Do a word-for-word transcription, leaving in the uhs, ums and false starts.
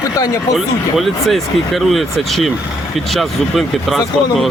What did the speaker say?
Питання по Полі- суті. Поліцейський керується чим під час зупинки транспортного